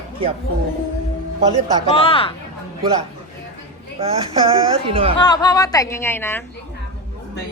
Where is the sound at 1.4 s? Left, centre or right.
Centre.